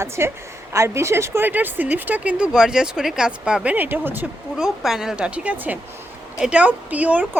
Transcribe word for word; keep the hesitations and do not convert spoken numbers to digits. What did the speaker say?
আছে। আর বিশেষ করে এটার স্লিভসটা কিন্তু গর্জিয়াস করে কাজ পাবেন। এটা হচ্ছে পুরো প্যানেলটা, ঠিক আছে? এটাও পিওর।